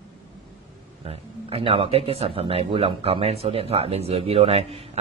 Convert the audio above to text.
Đấy. Anh nào mà kết cái sản phẩm này vui lòng comment số điện thoại bên dưới video này.